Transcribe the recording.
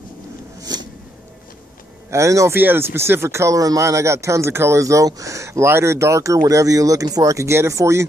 I don't know if he had a specific color in mind. I got tons of colors though. Lighter, darker, whatever you're looking for, I could get it for you.